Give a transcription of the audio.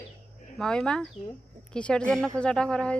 মামিমা, কিসের জন্য পূজাটা করা হয়?